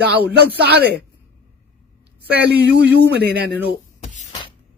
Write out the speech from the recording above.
ဒါကိုလှုပ်စားတယ်။ဆယ်လီယူယူမနေနဲ့နင်တို့။